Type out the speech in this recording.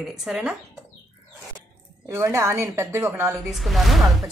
ఇది సరేనా? ఇదిగోండి ఆనియన్ పెద్దవి ఒక 4 తీసుకున్నాను, 4.